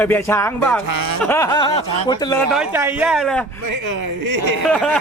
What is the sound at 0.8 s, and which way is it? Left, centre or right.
Speech, right.